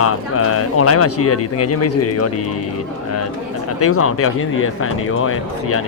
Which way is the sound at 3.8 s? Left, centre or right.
Left.